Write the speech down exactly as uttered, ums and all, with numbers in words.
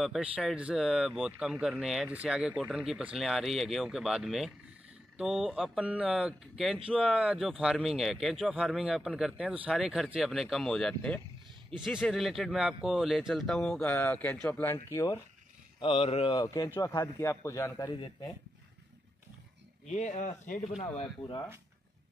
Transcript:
Pesticides बहुत कम करने हैं, जैसे आगे कॉटन की फसलें आ रही है गेहूं के बाद में, तो अपन केंचुआ जो फार्मिंग है, केंचुआ फार्मिंग अपन करते हैं तो सारे खर्चे अपने कम हो जाते हैं। इसी से रिलेटेड मैं आपको ले चलता हूँ केंचुआ प्लांट की ओर और केंचुआ खाद की आपको जानकारी देते हैं। ये शेड बना हुआ है पूरा।